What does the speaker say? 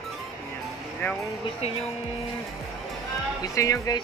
Ayan. Kung gusto nyo guys.